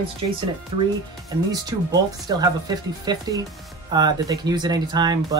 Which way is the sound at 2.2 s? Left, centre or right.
Centre.